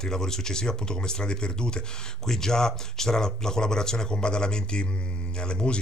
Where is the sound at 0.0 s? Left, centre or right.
Centre.